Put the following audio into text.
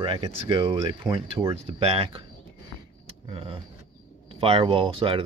Brackets go, they point towards the back firewall side of